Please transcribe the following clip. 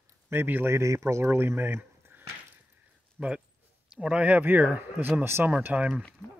Maybe late April, early May. But what I have here is in the summertime.